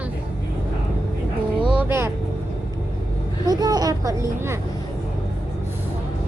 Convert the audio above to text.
โอ้โห แบบ ไม่ได้ Airport Link อ่ะ